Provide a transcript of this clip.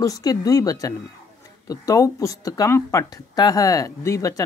उसके द्विवचन में, तो तौ पुस्तकम पठतः, द्विवचन।